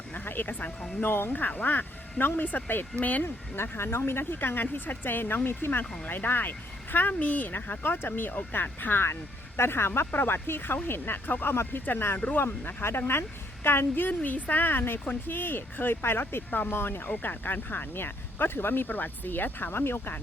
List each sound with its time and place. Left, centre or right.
0.3 s speech: left
1.3 s speech: left
2.9 s speech: left
3.2 s speech: left
6.1 s speech: left
9.6 s speech: left
10.1 s speech: left
12.4 s speech: left
13.7 s speech: left
14.2 s speech: left
14.6 s speech: left
17.2 s speech: left